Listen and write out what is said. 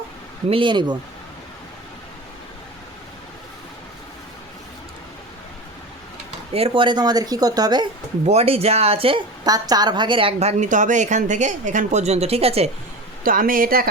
মিলিয়ে নিব। এরপরে তোমাদের কি করতে হবে, বডি যা আছে তার 4 ভাগের 1 ভাগ নিতে হবে এখান থেকে এখান পর্যন্ত, ঠিক আছে। তো আমি এটা